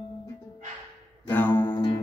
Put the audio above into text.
Down.